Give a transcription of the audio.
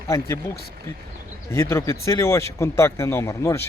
Антибукс, гідропідсилювач, контактний номер.